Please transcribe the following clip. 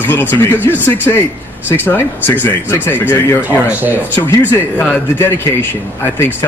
Little to me. Because you're 6'8". 6'9"? 6'8". 6'8". You're right. Sales. So here's the dedication, I think.